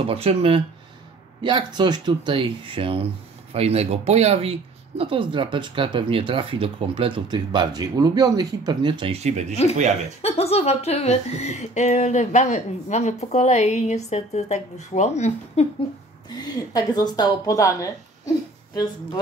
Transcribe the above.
Zobaczymy, jak coś tutaj się fajnego pojawi. No to zdrapeczka pewnie trafi do kompletu tych bardziej ulubionych i pewnie częściej będzie się pojawiać. No zobaczymy. Mamy po kolei, niestety tak wyszło. Tak zostało podane. Bez